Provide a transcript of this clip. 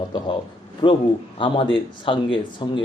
হও। প্রভু আমাদের সঙ্গে সঙ্গে।